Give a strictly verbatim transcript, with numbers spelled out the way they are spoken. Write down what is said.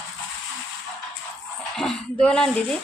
दोन आणली ती.